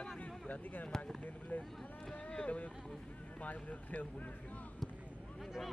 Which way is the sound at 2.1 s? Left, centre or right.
Left.